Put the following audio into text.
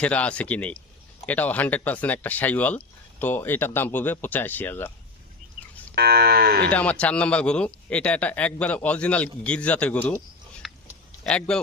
ছেঁড়া আছে কি নেই। এটাও 100% একটা সাইওয়াল। তো এটার দাম পড়বে 85,000। এটা আমার 4 নম্বর গরু। এটা একটা একবারে অরিজিনাল গির জাতের গরু, একবার।